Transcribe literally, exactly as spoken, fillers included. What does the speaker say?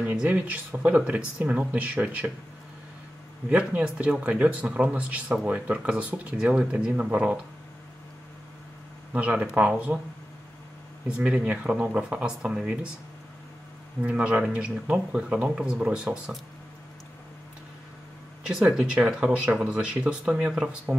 девять часов — это тридцатиминутный счетчик. Верхняя стрелка идет синхронно с часовой, только за сутки делает один оборот. Нажали паузу. Измерения хронографа остановились. Не нажали нижнюю кнопку, и хронограф сбросился. Часы отличает хорошая водозащита сто метров с помощью